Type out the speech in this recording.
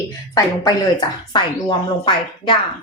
ใส่ลงไปเลยจ้ะใส่รวมลงไปทุกอย่าง